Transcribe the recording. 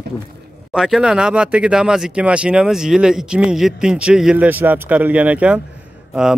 Akalar, navbatdagi Damas 2 mashinamiz yili 2007-yilda ishlab chiqarilgan ekan.